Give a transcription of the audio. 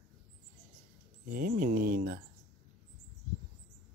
Ih, menina.